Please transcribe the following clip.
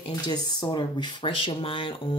And just sort of refresh your mind on.